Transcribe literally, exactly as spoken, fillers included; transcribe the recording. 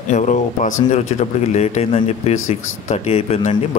ఎవరో పాసెంజర్ వచ్చేటప్పటికి లేట్ అయిందని చెప్పి సిక్స్ థర్టీ అయిపోయిందండి.